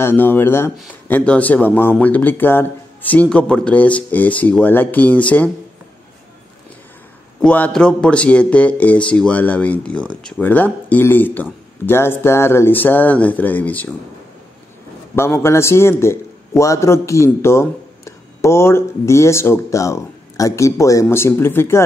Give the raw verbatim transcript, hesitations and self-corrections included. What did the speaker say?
¿No, verdad? Entonces vamos a multiplicar. cinco por tres es igual a quince. cuatro por siete es igual a veintiocho, ¿verdad? Y listo. Ya está realizada nuestra división. Vamos con la siguiente. cuatro quintos por diez octavos. Aquí podemos simplificar.